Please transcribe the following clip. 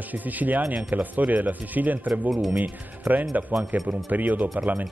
Siciliani anche la storia della Sicilia in 3 volumi. Renda fu anche per un periodo parlamentare.